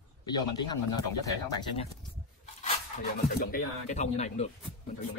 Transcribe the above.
Bây giờ mình tiến hành mình trộn giá thể cho các bạn xem nha. Thì mình sử dụng cái thau như này cũng được. Mình sử dụng.